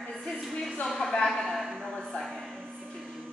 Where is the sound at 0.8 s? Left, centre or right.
Centre.